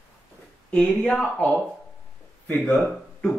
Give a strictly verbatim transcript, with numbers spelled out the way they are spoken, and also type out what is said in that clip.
Area of figure two.